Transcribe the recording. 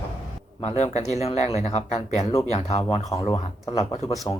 มาเริ่มกันที่เรื่องแรกเลยนะครับ การเปลี่ยนรูปอย่างถาวรของโลหะสำหรับวัตถุประสงค์